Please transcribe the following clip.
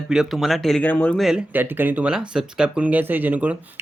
PDF तुम्हाला टेलिग्रामवर मिळेल, त्या ठिकाणी तुम्हाला सबस्क्राईब करून घ्यायचं आहे, जेणेकरून.